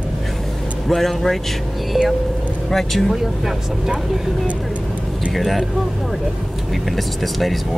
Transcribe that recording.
Right on, Rach? Yep. Right, June? Yes, I'm done. Do you hear that? We've been listening to this lady's voice.